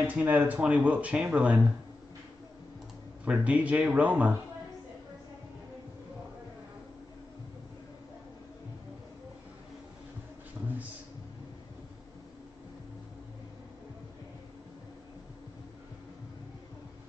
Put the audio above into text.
19 out of 20, Wilt Chamberlain for DJ Roma. Nice.